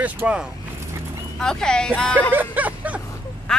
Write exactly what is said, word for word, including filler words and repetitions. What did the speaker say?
Chris Brown. Okay. Um,